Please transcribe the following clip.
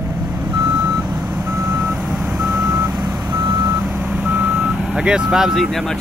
I guess if I was eating that much